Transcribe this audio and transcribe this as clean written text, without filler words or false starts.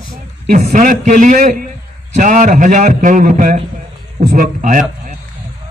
इस सड़क के लिए 4000 करोड़ रुपए उस वक्त आया।